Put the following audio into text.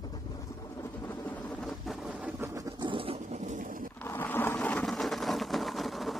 (no speech)